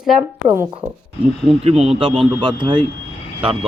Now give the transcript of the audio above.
ইসলাম প্রমুখ। মুখ্যমন্ত্রী মমতা বন্দ্যোপাধ্যায় তার